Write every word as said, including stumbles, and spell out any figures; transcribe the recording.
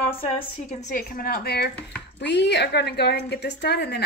Process, you can see it coming out there. We are gonna go ahead and get this done, and then